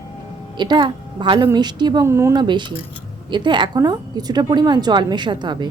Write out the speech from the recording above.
এটা ভালো মিষ্টি এবং নুনও বেশি। এতে এখনও কিছুটা পরিমাণ জল মেশাতে হবে।